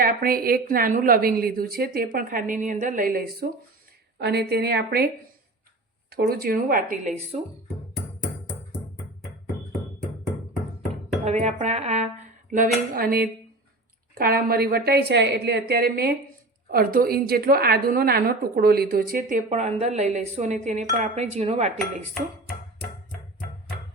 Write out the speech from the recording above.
આપણે એક નાનું લવિંગ લીધું છે, તે પણ ખાંડણીની અંદર લઈ લઈશું અને તેને આપણે થોડું ઝીણું વાટી લઈશું. હવે આપણા આ લવિંગ અને કાળા મરી વટાઈ જાય એટલે અત્યારે મેં અડધો ઇંચ જેટલો આદુનો નાનો ટુકડો લીધો છે, તે પણ અંદર લઈ લઈશું અને તેને પણ આપણે ઝીણો વાટી લઈશું.